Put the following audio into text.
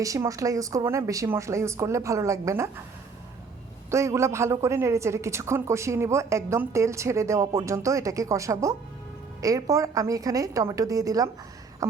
বেশি মশলা ইউজ করবো না, বেশি মশলা ইউজ করলে ভালো লাগবে না। তো এগুলো ভালো করে নেড়ে চেড়ে কিছুক্ষণ কষিয়ে নিব, একদম তেল ছেড়ে দেওয়া পর্যন্ত এটাকে কষাবো। এরপর আমি এখানে টমেটো দিয়ে দিলাম।